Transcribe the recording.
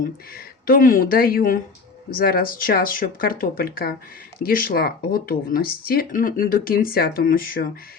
Тому даю зараз час, щоб картопелька дійшла готовності. Ну, не до кінця, тому що